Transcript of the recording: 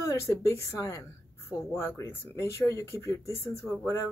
There's a big sign for Walgreens. Make sure you keep your distance or whatever.